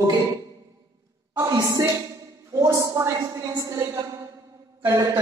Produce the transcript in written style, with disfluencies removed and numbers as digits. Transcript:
Okay, अब इससे force कौन एक्सपीरियंस करेगा? कंडक्टर।